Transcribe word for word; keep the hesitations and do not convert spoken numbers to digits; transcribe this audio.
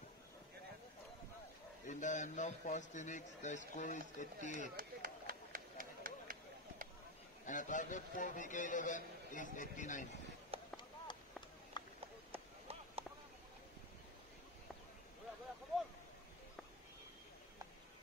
In the end of first innings, the score is eighty-eight. And the target for V K eleven is eighty-nine.